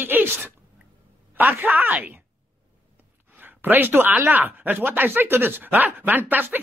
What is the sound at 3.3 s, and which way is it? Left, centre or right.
Speech, right.